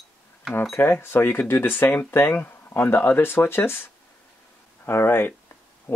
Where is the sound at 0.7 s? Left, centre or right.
Left.